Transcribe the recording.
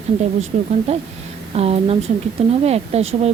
যেখানটায় বসবে ওখানটায়, আর নাম সংকীর্তন হবে 1টায় সবাই।